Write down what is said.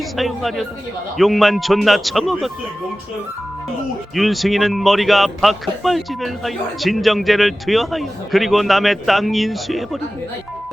사용하려다 욕만 존나 처먹었다. 윤승이는 머리가 아파 급발진을 하여 진정제를 투여하여 그리고 남의 땅 인수해버리고.